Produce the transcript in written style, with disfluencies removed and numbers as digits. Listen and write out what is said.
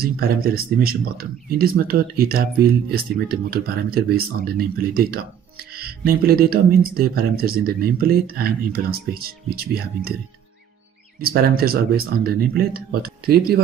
Using parameter estimation button. In this method, ETAP will estimate the motor parameter based on the nameplate data. Nameplate data means the parameters in the nameplate and impedance page, which we have entered. These parameters are based on the nameplate, but trip